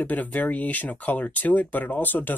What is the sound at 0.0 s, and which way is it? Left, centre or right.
Speech, left.